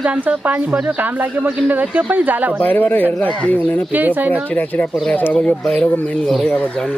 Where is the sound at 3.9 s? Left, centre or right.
Right.